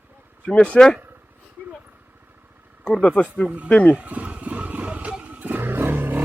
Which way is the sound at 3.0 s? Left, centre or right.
Left.